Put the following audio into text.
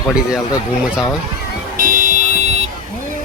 પડી જાય, હાલ તો ધૂમ મચાવે.